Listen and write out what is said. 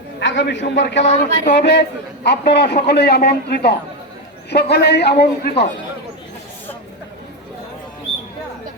আগামী সোমবার খেলা অনুষ্ঠিত হবে। আপনারা সকলেই আমন্ত্রিত, সকলেই আমন্ত্রিত।